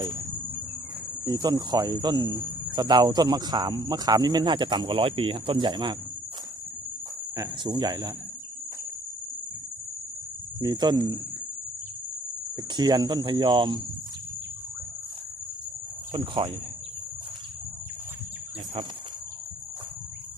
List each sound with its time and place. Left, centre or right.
1.2 s cricket: centre
7.3 s cricket: centre
10.6 s cricket: centre
12.7 s cricket: centre
16.1 s cricket: right